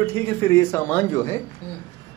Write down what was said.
ठीक है, फिर ये सामान जो है।